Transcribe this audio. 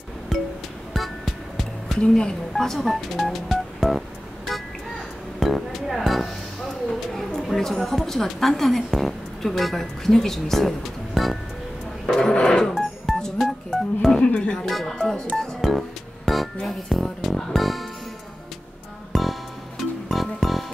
근육량이 너무 빠져갖고 원래 저거 허벅지가 단단해. 좀 여기가 근육이 좀 있어야 되거든요. 저희가 좀 해볼게요. 이 다리를 어떻게 할 수 있을지. 고양이 재활을. 네.